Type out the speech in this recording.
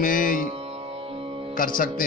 में कर सकते।